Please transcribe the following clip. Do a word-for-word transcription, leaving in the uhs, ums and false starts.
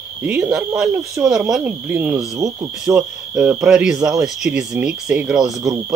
И нормально все, нормально, блин, звук, все э, прорезалось через микс, я играл с группой.